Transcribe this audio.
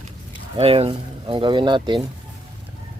Ngayon, ang gawin natin,